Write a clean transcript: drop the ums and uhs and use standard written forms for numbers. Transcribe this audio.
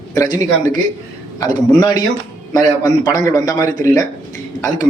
ரஜினிகாந்துக்கு அதுக்கு முன்னாடியும் நிறைய படங்கள் வந்த மாதிரி தெரியல, அதுக்கு.